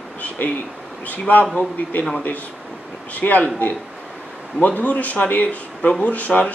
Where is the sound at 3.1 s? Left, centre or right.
Left.